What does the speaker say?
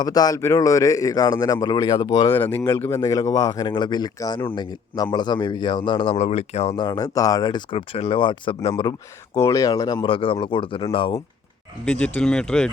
അപ്പോൾ താല്പര്യമുള്ളവർ ഈ കാണുന്ന നമ്പറിൽ വിളിക്കുക. അതുപോലെ തന്നെ നിങ്ങൾക്കും എന്തെങ്കിലുമൊക്കെ വാഹനങ്ങൾ വിൽക്കാനുണ്ടെങ്കിൽ നമ്മളെ സമീപിക്കാവുന്നതാണ്, നമ്മളെ വിളിക്കാവുന്നതാണ്. താഴെ ഡിസ്ക്രിപ്ഷനിൽ വാട്സപ്പ് നമ്പറും കോൾ ചെയ്യാനുള്ള നമ്പറൊക്കെ നമ്മൾ കൊടുത്തിട്ടുണ്ടാവും. Digital meter.